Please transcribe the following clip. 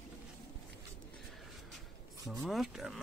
So, stellen